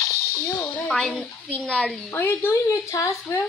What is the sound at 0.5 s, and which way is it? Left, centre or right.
Speech, centre.